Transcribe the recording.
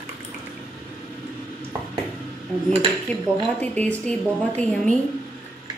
अब ये देखिए बहुत ही टेस्टी, बहुत ही यमी।